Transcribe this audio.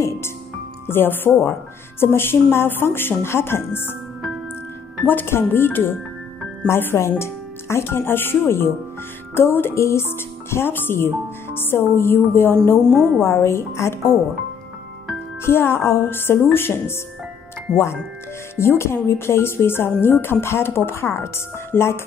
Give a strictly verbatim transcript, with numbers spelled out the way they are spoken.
Therefore, the machine malfunction happens. What can we do? My friend, I can assure you, Gold East helps you, so you will no more worry at all. Here are our solutions. one. You can replace with our new compatible parts like